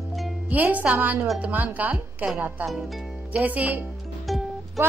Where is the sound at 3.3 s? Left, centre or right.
Right.